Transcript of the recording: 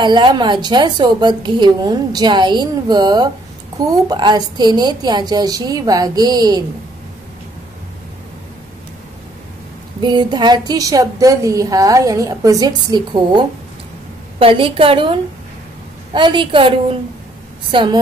त्याला माझ्यासोबत घेऊन जाईन व खूप आस्थेने त्याच्याशी वागेन. विरुद्धार्थी शब्द लिहा, यानी अपोजिट्स लिखो. पलीकडून, अलीकडून, समोर.